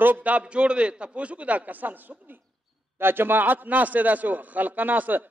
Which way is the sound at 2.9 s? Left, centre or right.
Right.